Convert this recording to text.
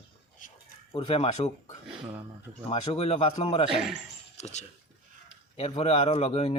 উর্ফে মাসুক। মাসুক হইল 5 নম্বর আসামি। আচ্ছা। এরপরে আরও লগে।